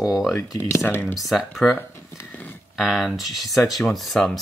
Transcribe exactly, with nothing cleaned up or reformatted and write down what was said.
or are you selling them separate? And she said she wanted to sell them.